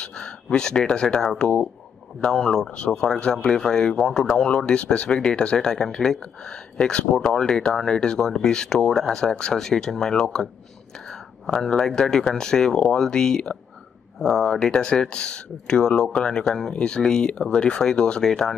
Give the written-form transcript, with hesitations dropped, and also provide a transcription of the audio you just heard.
Which dataset I have to download. So for example, if I want to download this specific dataset, I can click export all data and it is going to be stored as an Excel sheet in my local. And like that, you can save all the datasets to your local and you can easily verify those data.